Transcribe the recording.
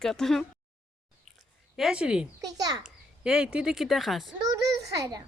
এ শিরিন, এই তুই তো কিতা খাস? নুডলস খাইরাম।